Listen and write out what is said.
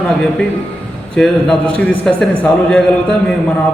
నాకు చెప్పి నా దృష్టికి తీసుకొస్తే నేను సాల్వ్ చేయగలుగుతా. మేము మన.